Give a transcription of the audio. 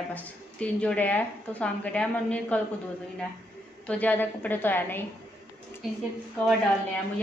बस 3 जोड़े हैं, तो शाम के टाइम और कल को धो देना है, तो ज़्यादा कपड़े तो है नहीं, इनके कवर डालने हैं मुझे।